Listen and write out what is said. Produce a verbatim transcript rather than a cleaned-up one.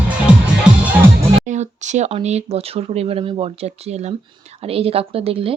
হচ্ছে অনেক বছর পরে এবার আমি বরযাত্রী এলাম। আর এই যে কাকুটা দেখলে।